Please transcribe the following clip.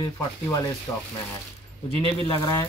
40 वाले स्टॉक में है। तो जिन्हें भी लग रहा है।